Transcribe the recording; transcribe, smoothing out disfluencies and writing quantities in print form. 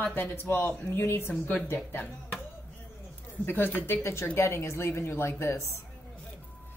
Then it's, well, you need some good dick then. Because the dick that you're getting is leaving you like this.